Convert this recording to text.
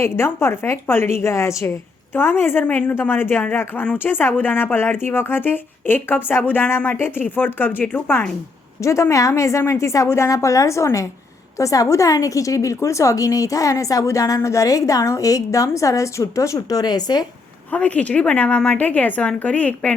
એકદમ પરફેક્ટ પલળી ગયા છે. તો આ મેઝરમેન્ટનું તમારે ધ્યાન રાખવાનું છે સાબુદાણા પલાળતી વખતે. 1 કપ સાબુદાણા માટે 3/4 કપ જેટલું પાણી. જો તમે આ મેઝરમેન્ટથી સાબુદાણા પલાળશો ને, તો સાબુદાણાની ખીચડી બિલકુલ સોગી નહીં થાય અને સાબુદાણાનો દરેક દાણો એકદમ સરસ છૂટો છૂટો રહેશે. હવે ખીચડી બનાવવા માટે ગેસ ઓન કરી એક પેન.